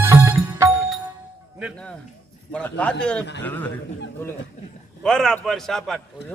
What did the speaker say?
உன்னை பார்த்து சொல்லுங்க. போறா பாரு சாப்பாடு.